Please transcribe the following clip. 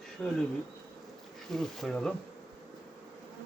Şöyle bir şurup koyalım.